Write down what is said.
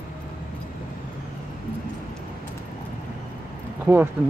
Of course, the